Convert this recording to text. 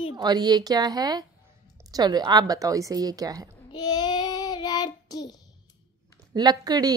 और ये क्या है? चलो आप बताओ इसे, ये क्या है? ये लड़की। लकड़ी।